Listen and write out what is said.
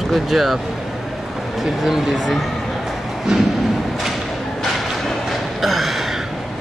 Good job. Keep them busy.